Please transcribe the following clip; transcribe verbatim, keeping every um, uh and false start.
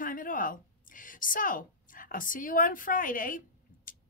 Time at all. So I'll see you on Friday.